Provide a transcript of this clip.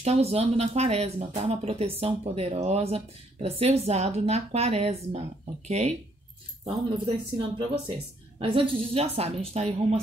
Está usando na quaresma, tá? Uma proteção poderosa para ser usado na quaresma, ok? Então, eu vou estar ensinando para vocês. Mas antes disso, já sabe, a gente tá aí rumo a